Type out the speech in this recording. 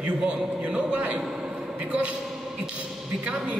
You won't. You know why? Because it's becoming